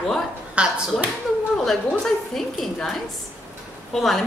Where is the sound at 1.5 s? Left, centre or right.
Centre.